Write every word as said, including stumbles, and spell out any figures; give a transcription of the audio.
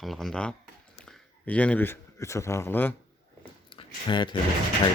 Yaxınlığında yeni bir üç otaqlı həyət evi.